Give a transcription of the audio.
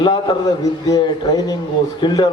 ಎಲ್ಲ ಥರದ ವಿದ್ಯೆ, ಟ್ರೈನಿಂಗು, ಸ್ಕಿಲ್.